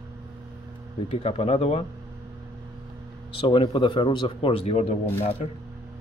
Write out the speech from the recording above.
We pick up another one. So when you put the ferrules, of course, the order won't matter.